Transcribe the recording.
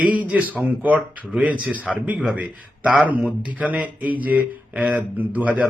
এই যে সংকট রয়েছে সার্বিকভাবে, তার মধ্যিখানে এই যে 2000।